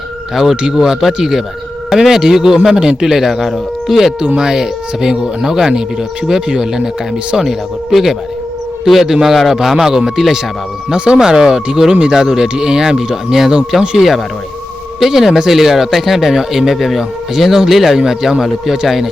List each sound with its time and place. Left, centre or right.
0.5 s speech: centre
0.8 s speech: centre
7.4 s speech: centre
10.9 s speech: right
11.9 s speech: right
15.0 s speech: centre